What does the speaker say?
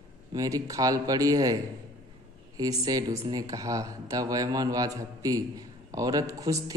मेरी खाल पड़ी है। He said, उसने कहा। The woman was happy, औरत खुश थी।